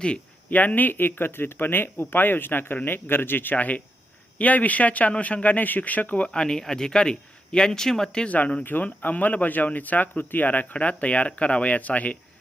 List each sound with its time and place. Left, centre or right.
0.5 s speech: left; by 8.3 s centre
8.3 s speech: left